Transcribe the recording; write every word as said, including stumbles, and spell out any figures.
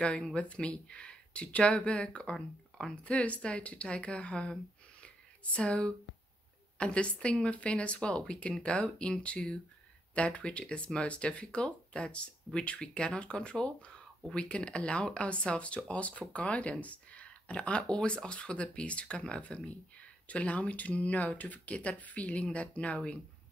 Going with me to Joburg on, on Thursday to take her home. So, and this thing with Fen as well, we can go into that which is most difficult, that's which we cannot control, or we can allow ourselves to ask for guidance. And I always ask for the peace to come over me, to allow me to know, to get that feeling, that knowing.